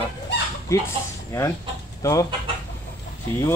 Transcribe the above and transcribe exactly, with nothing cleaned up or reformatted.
Kits. Yan. Ito. Si